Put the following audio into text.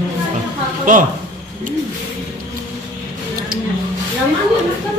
Pa.